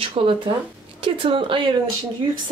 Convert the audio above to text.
Çikolata. Kettle'ın ayarını şimdi yükselt.